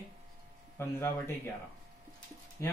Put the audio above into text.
15/11।